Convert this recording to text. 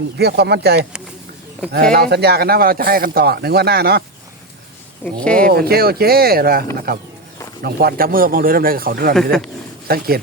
เพื่อความมั่นใจ โอเค เราสัญญากันนะว่าเราจะให้กันต่อหนึ่งวันหน้าเนาะ โอเค โอเคโอเคนะครับน้องพรจับมือมองเลยน้ำใจกับเขาด้วยนี่เลยสังเกต